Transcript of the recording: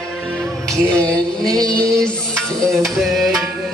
كان الزمان.